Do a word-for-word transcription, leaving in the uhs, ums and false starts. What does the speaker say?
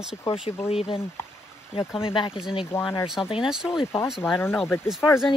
Of course, you believe in, you know, coming back as an iguana or something, and that's totally possible. I don't know. But as far as any